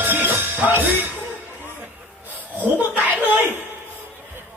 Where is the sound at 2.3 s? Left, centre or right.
Right.